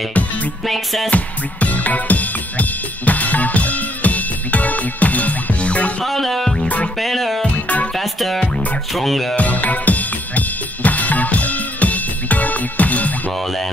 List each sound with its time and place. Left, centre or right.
0.7 s music: centre
1.1 s music: left
6.0 s music: centre
7.5 s music: left
7.9 s music: centre
9.3 s drum kit: left